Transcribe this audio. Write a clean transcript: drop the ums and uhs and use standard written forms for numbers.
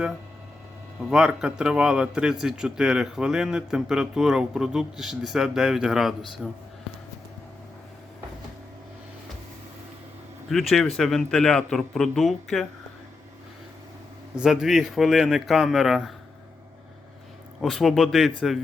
Варка тривала 34 хвилини, температура у продукті 69 градусів. Включився вентилятор продувки. За 2 хвилини камера освободиться.